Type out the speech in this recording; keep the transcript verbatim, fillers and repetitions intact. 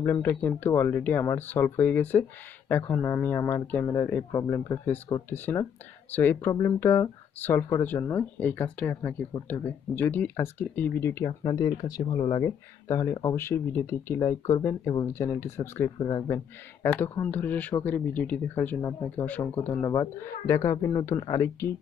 প্রবলেমটা কিন্তু অলরেডি আমার সলভ হয়ে গেছে। এখন আমি আমার ক্যামেরার এই প্রবলেমটা ফেস করতেছি না। সো এই প্রবলেমটা সলভ করার জন্য এই কাজটাই আপনাকে করতে হবে। যদি আজকের এই ভিডিওটি আপনাদের কাছে ভালো লাগে তাহলে অবশ্যই ভিডিওতে একটি লাইক করবেন এবং চ্যানেলটি সাবস্ক্রাইব করে রাখবেন। এতক্ষণ ধৈর্য সহকারে ভিডিওটি দেখার জন্য আপনাকে অসংখ্য ধন্যবাদ। দেখা হবে নতুন আরেকটি।